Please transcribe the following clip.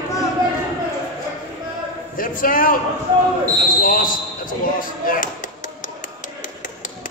Hips out. That's loss. That's a loss. Yeah.